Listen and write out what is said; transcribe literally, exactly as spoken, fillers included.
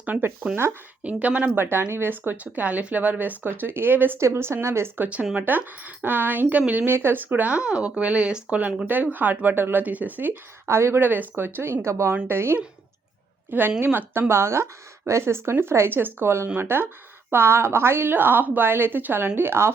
పెట్టుకున్నా. ఇంకా మనం బఠానీ వేసుకోవచ్చు, క్యాలీఫ్లవర్ వేసుకోవచ్చు, ఏ వెజిటేబుల్స్ అన్నా వేసుకోవచ్చు అనమాట. ఇంకా మిల్ మేకర్స్ కూడా ఒకవేళ వేసుకోవాలనుకుంటే అవి హాట్ వాటర్లో తీసేసి అవి కూడా వేసుకోవచ్చు, ఇంకా బాగుంటుంది. ఇవన్నీ మొత్తం బాగా వేసేసుకొని ఫ్రై చేసుకోవాలన్నమాట. Oil half boil అయితే చాలండి. హాఫ్.